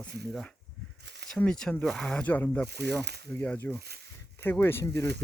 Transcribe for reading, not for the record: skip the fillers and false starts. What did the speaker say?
같습니다. 천미천도 아주 아름답고요. 여기 아주 태고의 신비를.